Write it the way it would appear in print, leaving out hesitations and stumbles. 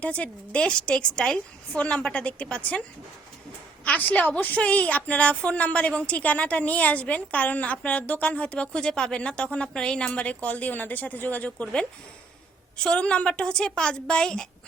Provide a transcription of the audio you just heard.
এটা হচ্ছে দেশ টেক্সটাইল, ফোন নাম্বারটা দেখতে পাচ্ছেন। আসলে অবশ্যই আপনারা ফোন নাম্বার এবং ঠিকানাটা নিয়ে আসবেন, কারণ আপনারা দোকান হয়তো বা খুঁজে পাবেন না, তখন আপনারা এই নাম্বারে কল দিয়ে ওনাদের সাথে যোগাযোগ করবেন। শোরুম নাম্বারটা হচ্ছে 5/